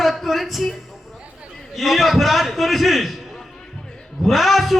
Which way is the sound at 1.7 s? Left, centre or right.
Centre.